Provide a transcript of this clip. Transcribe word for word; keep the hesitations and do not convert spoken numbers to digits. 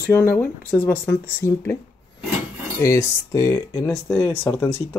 Funciona, bueno, pues es bastante simple. Este, en este sartencito.